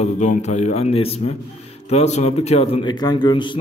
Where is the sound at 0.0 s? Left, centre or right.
Left.